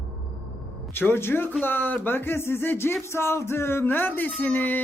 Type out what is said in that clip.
Çocuklar bakın size cips aldım. Neredesiniz?